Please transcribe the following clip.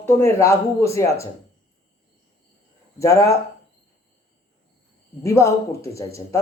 সপ্তমে রাহু বসে আছেন, যারা বিবাহ করতে চাইছেন।